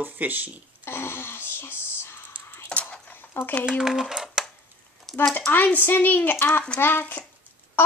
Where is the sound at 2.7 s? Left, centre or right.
Left.